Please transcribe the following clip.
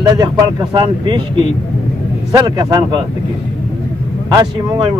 د خپل کسان پیش کی، 100 کسان خلاص کی. اسی مونږ.